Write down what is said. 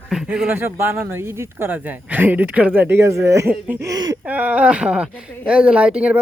এগুলো সব বানানো, এডিট করা যায়। এডিট করা যায়, ঠিক আছে। এই যে লাইটিং এর।